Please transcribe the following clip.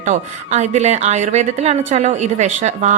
കേട്ടോ. ഇതിൽ ആയുർവേദത്തിലാണെന്ന് വെച്ചാലോ ഇത്.